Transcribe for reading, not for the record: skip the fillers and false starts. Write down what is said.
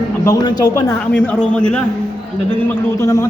Ang bango ng chow pan, naaamoy yung aroma nila. Ang gagaling magluto ng mga